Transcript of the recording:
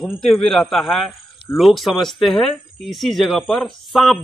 घूमते हुए रहता है। लोग समझते हैं कि इसी जगह पर सांप।